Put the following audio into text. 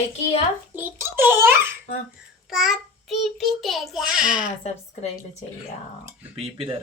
Like ചെയ്യാ, subscribe ചെയ്യാം. P P.